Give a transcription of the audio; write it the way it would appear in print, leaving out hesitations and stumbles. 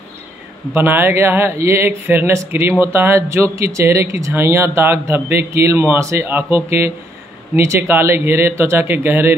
बनाया गया है। ये एक फेयरनेस क्रीम होता है जो कि चेहरे की झाइयाँ, दाग धब्बे, कील मुहासे, आँखों के नीचे काले घेरे, त्वचा के गहरे।